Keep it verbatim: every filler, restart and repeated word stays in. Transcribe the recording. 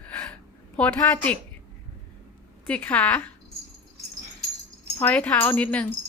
โพสท่าจิก จิกขา พอยเท้านิดนึง